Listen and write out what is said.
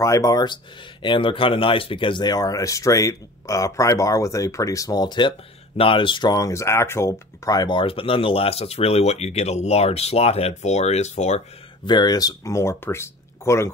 Pry bars, and they're kind of nice because they are a straight pry bar with a pretty small tip. Not as strong as actual pry bars, but nonetheless, that's really what you get a large slothead for, is for various more quote-unquote